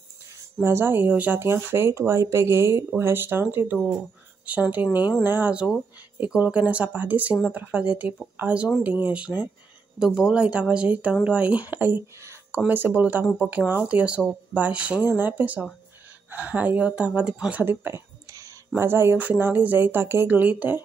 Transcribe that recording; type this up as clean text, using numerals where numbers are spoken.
Mas aí eu já tinha feito, aí peguei o restante do chantininho, né, azul, e coloquei nessa parte de cima pra fazer tipo as ondinhas, né, do bolo. Aí tava ajeitando aí, aí como esse bolo tava um pouquinho alto e eu sou baixinha, né, pessoal, aí eu tava de ponta de pé. Mas aí eu finalizei, taquei glitter.